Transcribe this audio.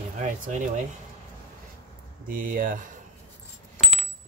Alright, so anyway, the